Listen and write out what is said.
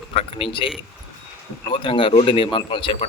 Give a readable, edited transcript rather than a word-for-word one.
ప్రక్క నుంచి నూతనంగా రోడ్డు నిర్మాణ పనులు చేపట్టడం.